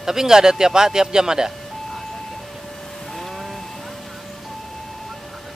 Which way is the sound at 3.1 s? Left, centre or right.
Centre.